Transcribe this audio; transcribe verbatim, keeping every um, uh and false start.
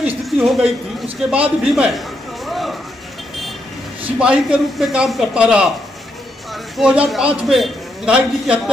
स्थिति हो गई थी। उसके बाद भी मैं सिपाही के रूप में काम करता रहा। दो हज़ार पाँच में विधायक जी की हत्या।